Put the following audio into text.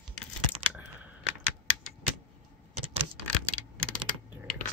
Right there.